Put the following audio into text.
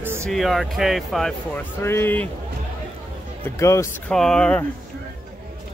CRK 543, the ghost car.